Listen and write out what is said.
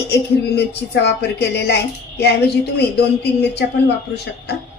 एक हिरवी मिरचीचा वापर केलेला आहे. याऐवजी तुम्ही 2-3 मिरच्या पण वापरू शकता.